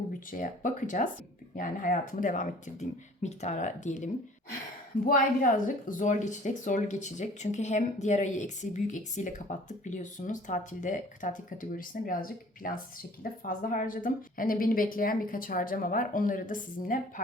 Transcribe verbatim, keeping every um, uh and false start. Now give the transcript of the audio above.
Bu bütçeye bakacağız. Yani hayatımı devam ettirdiğim miktara diyelim. Bu ay birazcık zor geçecek, zorlu geçecek. Çünkü hem diğer ayı eksi, büyük eksiyle kapattık biliyorsunuz. Tatilde, tatil kategorisine birazcık plansız şekilde fazla harcadım. Yani beni bekleyen birkaç harcama var. Onları da sizinle.